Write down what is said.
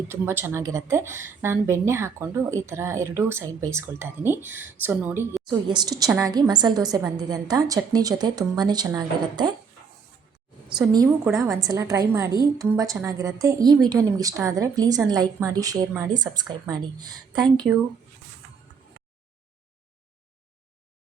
ತುಂಬ ಚೆನ್ನಾಗಿರುತ್ತೆ. ನಾನು ಬೆಣ್ಣೆ ಹಾಕ್ಕೊಂಡು ಈ ಥರ ಎರಡೂ ಸೈಡ್ ಬೇಯಿಸ್ಕೊಳ್ತಾ ಇದ್ದೀನಿ. ಸೊ ನೋಡಿ, ಎಷ್ಟು ಚೆನ್ನಾಗಿ ಮಸಾಲೆ ದೋಸೆ ಬಂದಿದೆ ಅಂತ. ಚಟ್ನಿ ಜೊತೆ ತುಂಬಾ ಚೆನ್ನಾಗಿರುತ್ತೆ. ಸೊ ನೀವು ಕೂಡ ಒಂದ್ಸಲ ಟ್ರೈ ಮಾಡಿ, ತುಂಬ ಚೆನ್ನಾಗಿರುತ್ತೆ. ಈ ವಿಡಿಯೋ ನಿಮ್ಗೆ ಇಷ್ಟ ಆದರೆ ಪ್ಲೀಸ್ ಒಂದು ಲೈಕ್ ಮಾಡಿ, ಶೇರ್ ಮಾಡಿ, ಸಬ್ಸ್ಕ್ರೈಬ್ ಮಾಡಿ. Thank you.